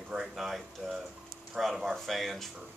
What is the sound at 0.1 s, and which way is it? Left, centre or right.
Speech, centre.